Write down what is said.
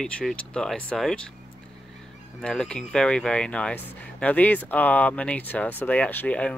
Beetroot that I sowed, and they're looking very, very nice. Now these are Monita, so they actually